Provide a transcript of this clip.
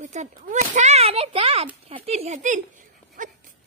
Edan, edan, gatin, gatin.